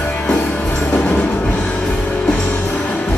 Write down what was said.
(no speech)